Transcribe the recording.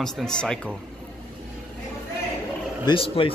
Constant cycle. This place.